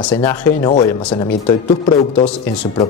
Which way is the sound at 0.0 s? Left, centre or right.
Centre.